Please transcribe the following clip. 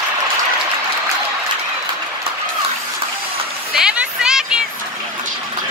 7 seconds.